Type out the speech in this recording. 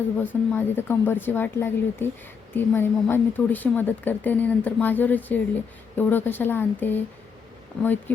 बसून माझी तर कंबरची वाट लागली होती. ती म्हणे, "मम्मा, मी थोडीशी मदत करते." आणि नंतर माझ्यावरच चिडले, "एवढं कशाला आणते?" मग इतकी.